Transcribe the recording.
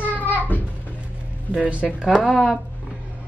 There's a cup.